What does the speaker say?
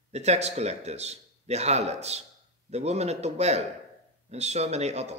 The tax collectors, the harlots, the woman at the well, and so many others.